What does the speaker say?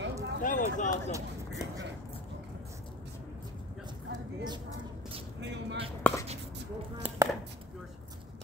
That was awesome. Hang on, Mike. Yours.